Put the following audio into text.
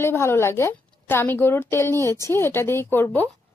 ভালো লাগে। তো আমি গরুর তেল নিয়েছি, এটা দিয়েই করব।